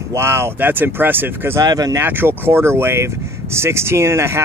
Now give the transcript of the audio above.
Wow, that's impressive because I have a natural quarter wave, 16.5